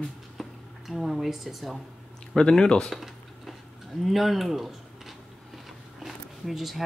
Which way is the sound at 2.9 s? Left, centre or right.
Centre.